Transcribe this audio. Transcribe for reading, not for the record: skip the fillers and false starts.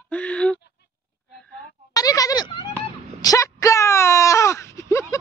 अरे काजल, छक्का।